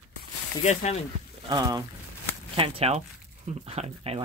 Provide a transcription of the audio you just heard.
If you guys can't tell, I